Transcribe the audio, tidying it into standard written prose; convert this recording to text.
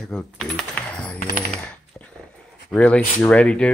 There go Duke. Yeah. Really? You ready, Duke?